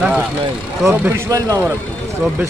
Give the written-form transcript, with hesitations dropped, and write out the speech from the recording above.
24 mile Mobarakpur. 24।